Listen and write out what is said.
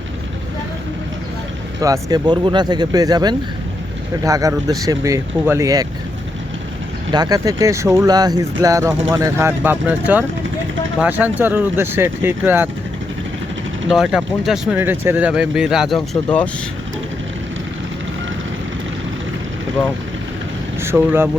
তো আজকে বরগুনা থেকে পেয়ে যাবেন ঢাকার উদ্দেশ্যে এমবি পূবালী 1। ঢাকা থেকে শৌলা, হিজলা, রহমানের হাট, বাবনার চর, ভাসানচরের উদ্দেশ্যে ঠিক রাত 9টা 50 মিনিটে ছেড়ে যাবে এমবি রাজহংস 10 এবং শৌলা।